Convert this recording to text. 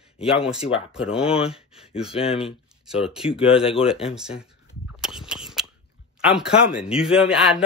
And y'all gonna see what I put on. You feel me? So the cute girls that go to Emerson, I'm coming. You feel me? I know.